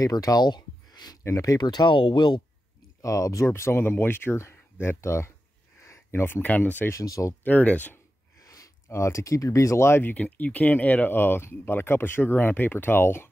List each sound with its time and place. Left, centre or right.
0.0 s speech: left
1.3 s speech: left
3.0 s speech: left
3.4 s speech: left
6.9 s speech: left
7.4 s speech: left
8.4 s a sound: left
8.8 s speech: left
10.1 s speech: left